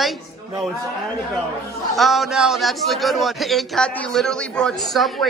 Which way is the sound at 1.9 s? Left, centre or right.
Centre.